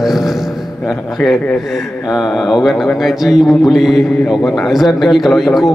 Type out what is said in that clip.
Kan? Orang nak mengaji pun boleh, orang nak azan lagi kalau ikut.